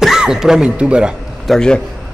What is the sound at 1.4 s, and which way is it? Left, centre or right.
Speech, centre.